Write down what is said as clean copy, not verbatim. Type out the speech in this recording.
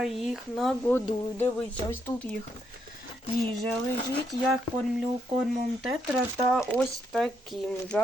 Їх нагодую. Дивіться, ось тут їх їжа лежить. Я їх кормлю кормом тетра та ось таким.